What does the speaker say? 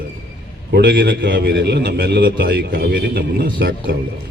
ಕೊಡಗಿನ ಕಾವೇರಿ ಅಲ್ಲ, ನಮ್ಮೆಲ್ಲರ ತಾಯಿ ಕಾವೇರಿ ನಮ್ಮನ್ನ ಸಾಕ್ತಾವಳೆ.